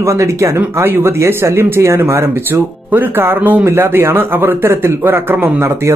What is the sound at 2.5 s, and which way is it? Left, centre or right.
Speech, right.